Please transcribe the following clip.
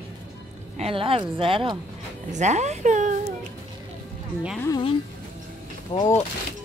I love Zaro. Zaro! Yan. Po.